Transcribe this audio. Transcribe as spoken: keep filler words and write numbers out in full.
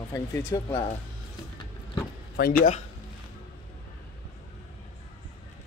Phanh phía trước là phanh đĩa.